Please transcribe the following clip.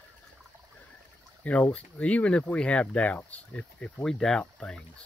You know, even if we have doubts, if we doubt things,